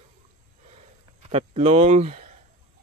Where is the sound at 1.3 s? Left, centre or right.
Right.